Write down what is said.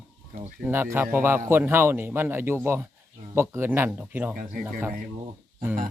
90 นะครับ เพราะว่าคนเฮานี่มันอายุบ่เกินนั่นดอกพี่น้องนะครับ จักเฮ็ดจั่งใดบ่